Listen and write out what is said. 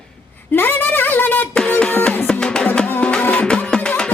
నరనరాల నెత్తురులు.